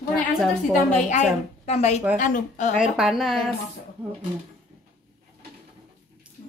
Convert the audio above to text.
Boleh anu terus ditambahi air, tambahi anu air panas.